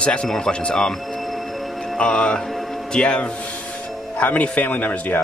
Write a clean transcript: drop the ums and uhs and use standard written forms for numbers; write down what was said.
Just ask some more questions. How many family members do you have?